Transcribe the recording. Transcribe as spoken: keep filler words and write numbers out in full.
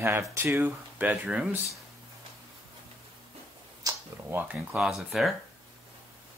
Have two bedrooms. Little walk-in closet there.